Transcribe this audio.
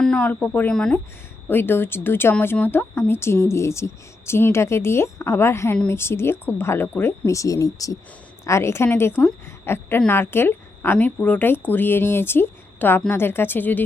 অল্প পরিমাণে ওই 2 চামচ মতো আমি চিনি দিয়েছি। চিনিটাকে দিয়ে আবার হ্যান্ড মিক্সি দিয়ে খুব ভালো করে মিশিয়ে নিচ্ছি। আর এখানে দেখুন একটা নারকেল আমি পুরোটাই কুড়িয়ে নিয়েছি। তো আপনাদের কাছে যদি